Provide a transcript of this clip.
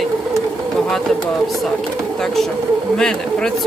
Багато баурсаків. Так що в мене працює.